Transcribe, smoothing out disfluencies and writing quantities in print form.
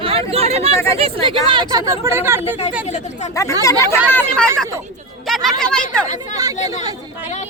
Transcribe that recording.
गरीब माणसं दिसली की बायका कपडे काढते त्यांच्यातली. नाहीतर त्यांना ठेवा, आम्ही बाहेर जातो. त्यांना ठेवा इथं.